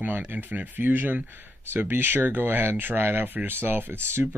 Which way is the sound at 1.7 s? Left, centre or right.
Right.